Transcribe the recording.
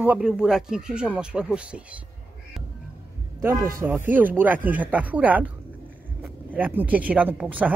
Vou abrir o buraquinho aqui e já mostro pra vocês. Então, pessoal, aqui os buraquinhos já tá furado. Era pra ter tirado um pouco essa